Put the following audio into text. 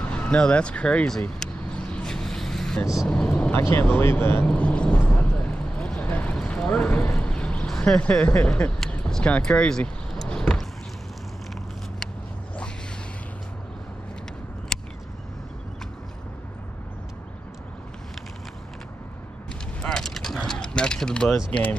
No, that's crazy. I can't believe that. That's a heck of a start. It's kind of crazy. All right, back to the buzz game.